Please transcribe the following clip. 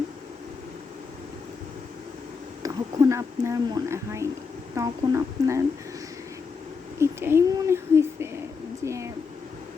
তখন আপনার মনে হয়নি, তখন আপনার এটাই মনে হয়েছে যে।